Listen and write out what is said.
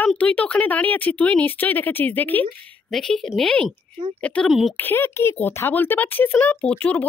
তুই তো ওখানে দাঁড়িয়ে আছিস, তুই নিশ্চয়ই দেখেছিস। দেখি দেখি, নেই। এ তোর মুখে কি কথা বলতে পারছিস না? প্রচুর।